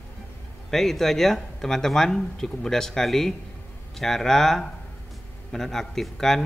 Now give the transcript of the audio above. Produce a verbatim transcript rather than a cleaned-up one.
Baik, itu aja teman-teman, cukup mudah sekali cara menonaktifkan.